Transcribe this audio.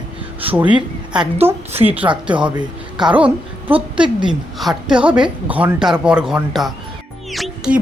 শরীর একদম ফিট রাখতে হবে, কারণ প্রত্যেক দিন হাঁটতে হবে ঘন্টার পর ঘন্টা। কি।